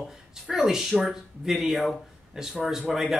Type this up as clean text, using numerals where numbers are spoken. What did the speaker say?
It's a fairly short video as far as what I got.